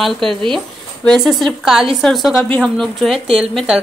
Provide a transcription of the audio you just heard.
कर रही है। वैसे सिर्फ काली सरसों का भी हम लोग जो है तेल में तड़का।